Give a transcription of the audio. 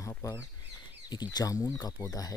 यहाँ पर एक जामुन का पौधा है।